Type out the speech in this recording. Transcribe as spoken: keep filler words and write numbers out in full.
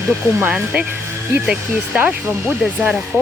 Документи, і такий стаж вам буде зарахований.